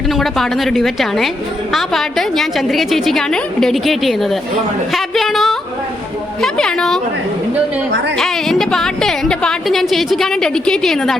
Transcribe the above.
കൂടെ പാടുന്ന ഒരു ഡ്യുവറ്റാണ്. ആ പാട്ട് ഞാൻ ചന്ദ്രിക ചേച്ചിക്കാണ് ഡെഡിക്കേറ്റ് ചെയ്യുന്നത്. ഹാപ്പിയാണോ? ഹാപ്പിയാണോ? എന്റെ പാട്ട് ഞാൻ ചേച്ചിക്കാണ് ഡെഡിക്കേറ്റ് ചെയ്യുന്നത്.